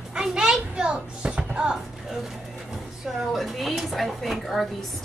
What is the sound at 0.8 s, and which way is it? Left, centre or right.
Music, centre.